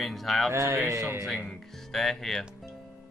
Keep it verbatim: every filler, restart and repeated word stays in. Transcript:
I have to do Hey. something. Stay here.